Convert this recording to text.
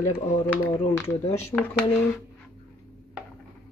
آروم آروم جداش می‌کنیم.